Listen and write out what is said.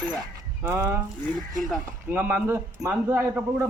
నిలుపుకుంటా. ఇంకా మందు తాగేటప్పుడు కూడా.